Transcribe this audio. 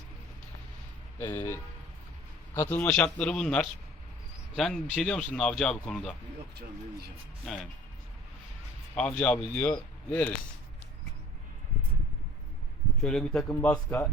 Katılma şartları bunlar. Sen bir şey diyor musun Avcı abi konuda? Yok canım, ne diyeceğim. Yani. Avcı abi diyor veririz. Şöyle bir takım baska.